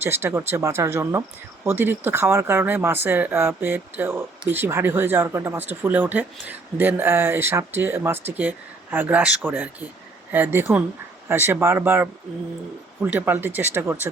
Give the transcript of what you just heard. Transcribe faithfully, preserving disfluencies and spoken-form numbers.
চেষ্টা করছে বাঁচার জন্য। অতিরিক্ত খাওয়ার কারণে মাছের পেট বেশি ভারী হয়ে যাওয়ার কারণে মাছটা ফুলে ওঠে। দেন সাপটি মাছটিকে গ্রাস করে আর কি। দেখুন, সে বারবার উল্টে পাল্টে চেষ্টা করছে।